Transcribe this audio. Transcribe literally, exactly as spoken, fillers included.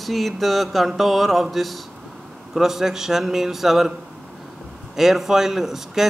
See the contour of this cross section, means our airfoil sketch.